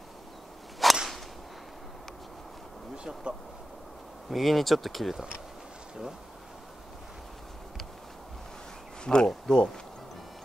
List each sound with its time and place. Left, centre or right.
0.8 s whip: centre
3.0 s speech: centre
4.3 s speech: centre
9.0 s speech: centre